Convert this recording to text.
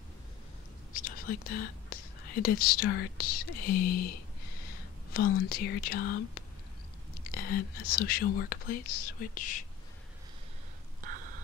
Stuff like that. I did start a volunteer job at a social workplace, which.